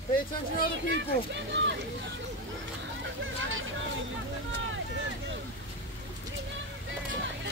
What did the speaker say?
Pay attention to other people.